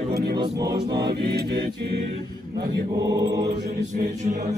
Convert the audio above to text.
Его невозможно видети, на Негоже не смеет.